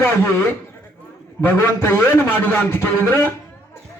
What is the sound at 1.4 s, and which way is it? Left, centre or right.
A man's voice, left.